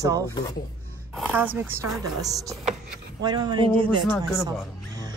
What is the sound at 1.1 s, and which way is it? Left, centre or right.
Speech, centre.